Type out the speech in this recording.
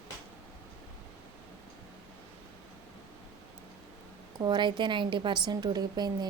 కూర అయితే 90% ఉడికిపోయింది.